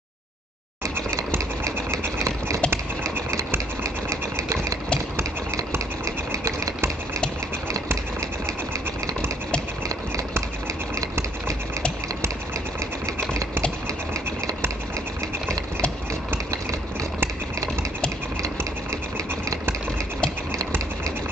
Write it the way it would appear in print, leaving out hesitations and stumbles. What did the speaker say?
(no speech)